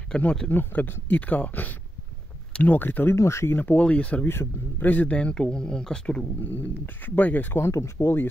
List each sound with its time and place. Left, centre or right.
0.1 s speech: centre
0.5 s speech: left
3.8 s speech: left
4.3 s a man's voice: left
5.0 s speech: left
5.3 s speech: centre
6.4 s speech: left
7.5 s speech: left